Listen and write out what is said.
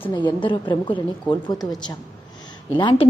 ఎందరో ప్రముఖులని కోల్పోతూ వచ్చాం. ఇలాంటి